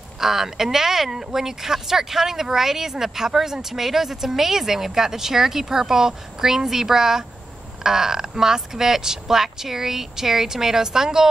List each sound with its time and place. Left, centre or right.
0.2 s speech: centre